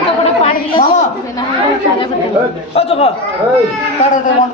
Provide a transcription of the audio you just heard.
করে পাড় দিলে।